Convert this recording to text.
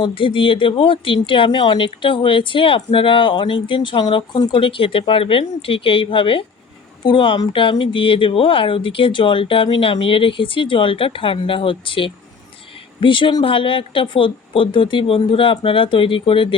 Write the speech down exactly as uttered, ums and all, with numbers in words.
মধ্যে দিয়ে দেব। তিনটে আমে অনেকটা হয়েছে, আপনারা অনেক দিন সংরক্ষণ করে খেতে পারবেন। ঠিক এইভাবে পুরো আমটা আমি দিয়ে দেব। আর ওদিকে জলটা আমি নামিয়ে রেখেছি, জলটা ঠান্ডা হচ্ছে। ভীষণ ভালো একটা পদ্ধতি বন্ধুরা, আপনারা তৈরি করে।